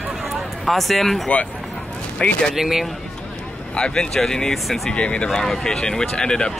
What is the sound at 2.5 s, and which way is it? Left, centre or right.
Speech, centre.